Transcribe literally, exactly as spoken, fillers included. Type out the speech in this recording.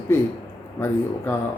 చెప్పి మరి ఒక.